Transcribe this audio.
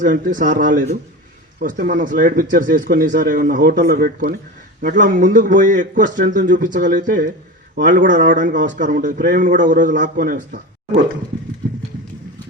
అంటే సార్ రాలేదు. వస్తే మనం స్లైడ్ పిక్చర్స్ వేసుకొని ఈసారి ఏమన్నా హోటల్లో పెట్టుకొని అట్లా ముందుకు పోయి ఎక్కువ స్ట్రెంత్ని చూపించగలిగితే వాళ్ళు కూడా రావడానికి ఆస్కారం ఉంటుంది. ప్రేమను కూడా ఒకరోజు లాక్కొని వస్తా. పోతుంది.